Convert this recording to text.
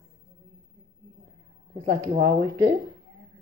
Just like you always do.